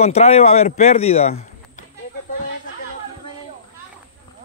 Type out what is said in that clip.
Contrario, va a haber pérdida.